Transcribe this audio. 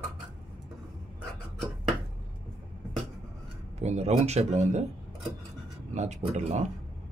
இப்போ இந்த ரவுண்ட் ஷேப்பில் வந்து நாச் போட்டுடலாம்.